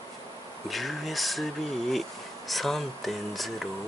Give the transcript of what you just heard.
USB3.0。